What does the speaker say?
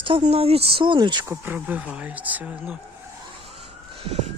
Там навіть сонечко пробивається. Воно.